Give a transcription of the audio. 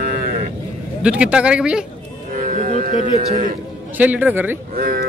दूध कितना करेगा भैया? ये दूध कर रही है 6 लीटर। 6 लीटर कर रही।